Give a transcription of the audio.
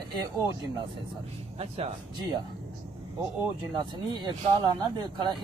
اے او جنس ہے سر۔ اچھا۔ جی ہاں۔ او جنس نہیں، اے کالا نہ ݙیکھ کھڑا۔